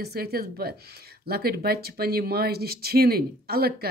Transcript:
سۭتۍ حظ لۄکٕٹۍ بَچہِ چھِ پنٛنہِ ماجہِ نِش چھینٕنۍ، الگ۔